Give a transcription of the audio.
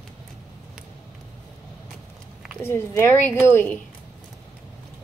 This is very gooey.